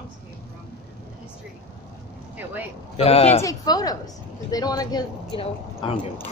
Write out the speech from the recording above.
Came from the history. Can't wait. But we can't take photos because they don't want to get, you know. I don't give a.